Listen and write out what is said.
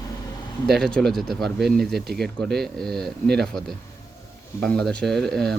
দেশে চলে যেতে পারবে নিজে টিকিট করে নিরাপদে। বাংলাদেশের।